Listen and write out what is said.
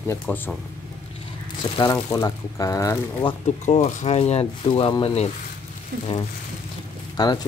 Kosong. Sekarang kau lakukan, waktu kau hanya 2 menit ya. Karena.